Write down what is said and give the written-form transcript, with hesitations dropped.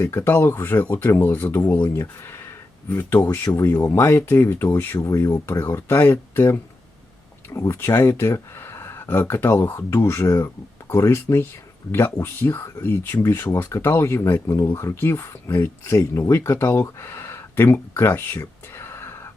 Каталог, вже отримали задоволення від того, що ви його маєте, від того, що ви його перегортаєте, вивчаєте. Каталог дуже корисний для усіх, і чим більше у вас каталогів, навіть минулих років, навіть цей новий каталог, тим краще.